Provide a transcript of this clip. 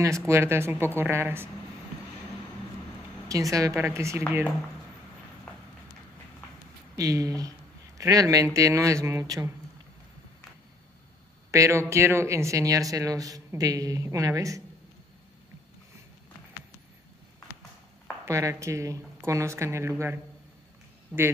Unas cuerdas un poco raras. Quién sabe para qué sirvieron. Y realmente no es mucho. Pero quiero enseñárselos de una vez para que conozcan el lugar. De